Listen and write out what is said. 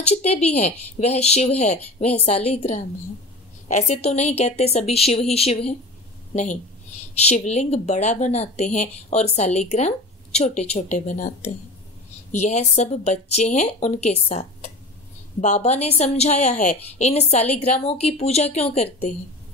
समझते भी हैं वह शिव है, वह शालिग्राम है। ऐसे तो नहीं कहते सभी शिव ही शिव हैं, नहीं। शिवलिंग बड़ा बनाते हैं और शालिग्राम छोटे छोटे बनाते हैं। यह सब बच्चे हैं उनके साथ। बाबा ने समझाया है इन शालिग्रामों की पूजा क्यों करते हैं।